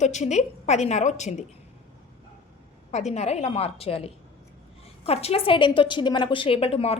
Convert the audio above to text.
వచ్చింది? 10.5 వచ్చింది. 10.5 ఇలా మార్క్ చేయాలి. ఖర్చుల సైడ్ ఎంత వచ్చింది మనకు shape belt mark?